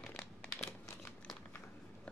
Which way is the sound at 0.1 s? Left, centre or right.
Left.